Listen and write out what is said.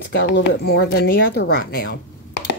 It's got a little bit more than the other right now.